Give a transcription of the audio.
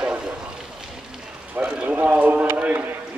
Maar het is Romaal op nummer 1.